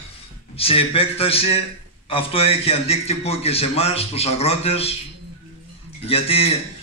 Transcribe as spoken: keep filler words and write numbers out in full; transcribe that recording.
Σε επέκταση αυτό έχει αντίκτυπο και σε εμάς τους αγρότες, γιατί